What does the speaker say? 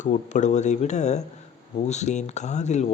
உட்படுவதை விட ஊசியின் காதில்.